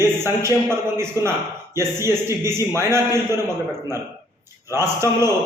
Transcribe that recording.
ఏ సంక్షేమ పథకం తీసుకున్నా SC, ST, BC మైనార్టీలతోనే మొదలు పెడుతున్నారు. రాష్ట్రంలో.